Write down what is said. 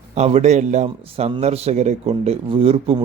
അവിടെയെല്ലാം സന്ദർശകരെ കൊണ്ട് വീർപ്പുമുട്ടുകയാണ്.